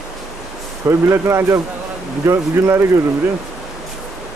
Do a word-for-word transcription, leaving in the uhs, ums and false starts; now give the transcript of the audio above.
Köy milletini ancak bugünleri görürüm biliyor musun?